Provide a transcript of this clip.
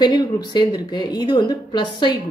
ஃபெனில் group சேர்ந்துருக்கு. இது வந்து ப்ளஸ் ஐ.